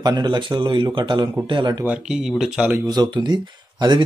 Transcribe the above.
12 లక్షలలో ఇల్లు కట్టాలనుకుంటే అలాంటి వారికి ఈ వీడియో చాలా యూజ్ అవుతుంది. అదే.